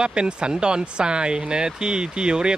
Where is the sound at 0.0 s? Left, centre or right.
Right.